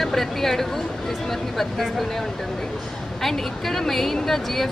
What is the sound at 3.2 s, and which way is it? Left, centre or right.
Speech, centre.